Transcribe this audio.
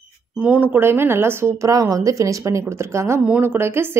3 கூடையுமே நல்லா சூப்பராக அவங்க வந்து ஃபினிஷ் பண்ணி கொடுத்துருக்காங்க. 3 கூடைக்கு.